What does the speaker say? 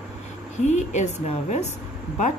He is nervous but